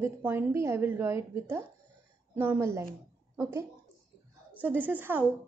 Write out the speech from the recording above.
With point B I will draw it with a normal line. Okay, so this is how